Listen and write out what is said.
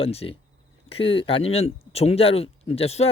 건지, 아니면 종자로 이제 수확.